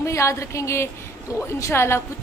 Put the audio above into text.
में याद रखेंगे तो इंशाअल्लाह कुछ।